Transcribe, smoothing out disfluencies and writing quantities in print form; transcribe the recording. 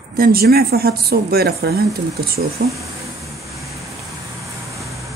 تنجمع في واحد الصوبيره أخرى، ها نتوما كتشوفوا.